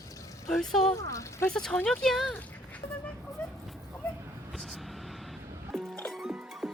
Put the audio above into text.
벌써 저녁이야.